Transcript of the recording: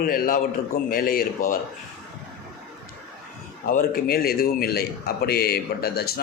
எல்லாவற்றுக்கும் மேலே இருப்பவர். அவருக்கு மேல் எதுவும் இல்லை. அப்படிப்பட்ட.